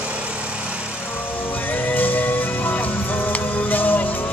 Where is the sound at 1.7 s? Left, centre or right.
Left.